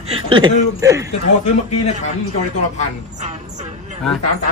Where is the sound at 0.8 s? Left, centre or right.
Centre.